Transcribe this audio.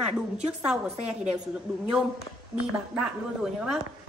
Đùm trước sau của xe thì đều sử dụng đùm nhôm, bi bạc đạn luôn rồi nha các bác.